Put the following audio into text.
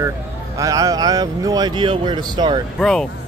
I have no idea where to start. Bro,